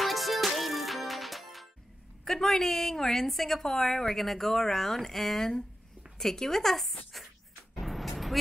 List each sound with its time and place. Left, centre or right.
0.0 s music: centre
2.2 s a woman's voice: centre
7.8 s vehicle: centre